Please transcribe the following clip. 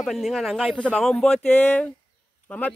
Baninga na ngai, pesa bango mbote. Mama.